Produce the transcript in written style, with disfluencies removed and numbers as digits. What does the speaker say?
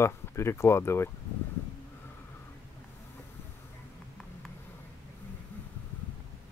Перекладывать.